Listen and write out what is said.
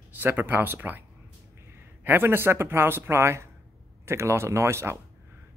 Separate power supply. Having a separate power supply take a lot of noise out.